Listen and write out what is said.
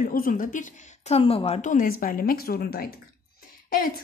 Uzun da bir tanımı vardı. Onu ezberlemek zorundaydık. Evet.